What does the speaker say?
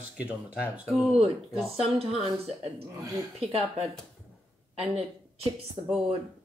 Skid on the table. Good, because sometimes you pick up it and it tips the board.